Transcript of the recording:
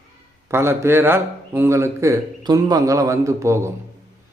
பல பேரால் உங்களுக்கு துன்பங்களும் வந்து போகும்.